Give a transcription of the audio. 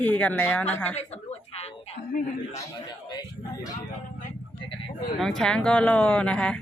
ธีกันแล้วนะคะ น้องช้างก็รอนะคะ